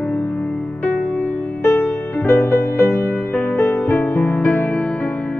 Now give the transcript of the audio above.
(no speech)